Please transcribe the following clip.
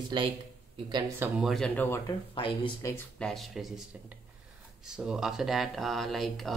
It's like you can submerge underwater, 5 is like splash resistant. So after that,